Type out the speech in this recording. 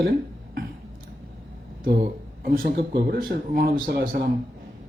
তো আমি সংক্ষেপ করবো। মহানবী সাল্লাল্লাহু আলাইহি সাল্লাম।